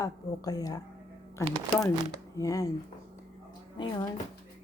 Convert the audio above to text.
O kaya kanton. Ayan. Ngayon,